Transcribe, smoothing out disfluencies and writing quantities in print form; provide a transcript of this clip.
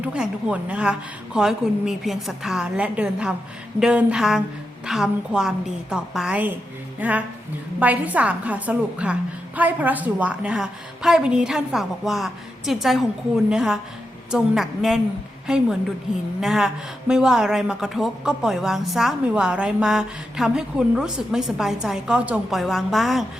ทุกแห่งทุกหนนะคะ ขอให้คุณมีเพียงศรัทธาและเดินทางทำความดีต่อไปนะคะ ใบที่ 3 ค่ะสรุปค่ะไพ่พระศิวะนะคะไพ่ใบนี้ท่านฝากบอกว่าจิตใจของคุณนะคะ จงหนักแน่นให้เหมือนดุจหินนะคะ ไม่ว่าอะไรมากระทบก็ปล่อยวางซะ ไม่ว่าอะไรมาทำให้คุณรู้สึกไม่สบายใจก็จงปล่อยวางบ้าง